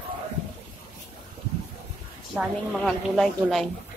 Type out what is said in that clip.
Daming mga gulay-gulay.